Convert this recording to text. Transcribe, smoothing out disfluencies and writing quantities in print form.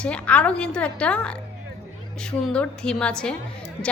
আরও কিন্তু একটা সুন্দর থিম আছে।